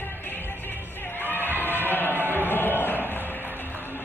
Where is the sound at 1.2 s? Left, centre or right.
Left.